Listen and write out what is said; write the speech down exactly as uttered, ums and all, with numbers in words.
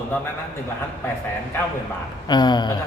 ตอนนั้นนะหนึ่งล้านแปดแสนเก้าหมื่นบาท อ่า แล้วก็